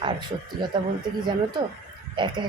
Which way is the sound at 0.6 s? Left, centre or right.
Centre.